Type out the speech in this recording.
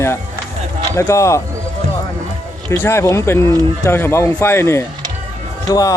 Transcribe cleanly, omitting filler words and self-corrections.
เนี่ย แล้วก็ พี่ชายผมเป็นเจ้าฉบับวงไฟนี่ คือว่า